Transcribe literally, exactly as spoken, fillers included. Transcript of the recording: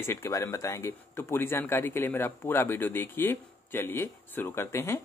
Set के बारे में बताएंगे। तो पूरी जानकारी के लिए मेरा पूरा वीडियो देखिए। चलिए शुरू करते हैं।